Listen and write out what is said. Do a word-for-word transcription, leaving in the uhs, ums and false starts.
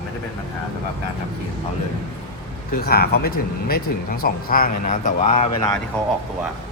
ไม่ได้เป็นปัญหาสำหรับการขับขี่ของเขาเลย คือขาเขาไม่ถึงไม่ถึงทั้งสองข้างเลยนะ แต่ว่าเวลาที่เขาออกตัว